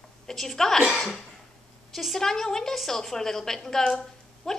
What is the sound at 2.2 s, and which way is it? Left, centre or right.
A woman's voice, centre.